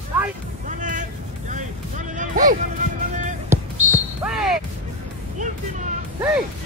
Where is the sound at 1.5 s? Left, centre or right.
Right.